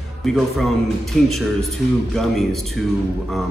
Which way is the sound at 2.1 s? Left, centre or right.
Centre.